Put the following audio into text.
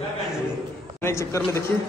एक चक्कर में देखिए।